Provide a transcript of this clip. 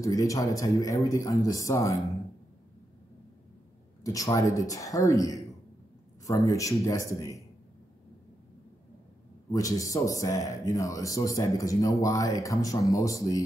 They try to tell you everything under the sun to try to deter you from your true destiny, which is so sad. You know, it's so sad because you know why? It comes from mostly